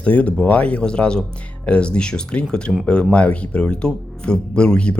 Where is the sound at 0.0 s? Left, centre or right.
Left.